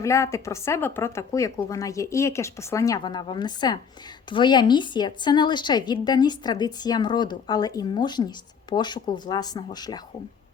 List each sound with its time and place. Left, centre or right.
0.0 s a woman's voice: centre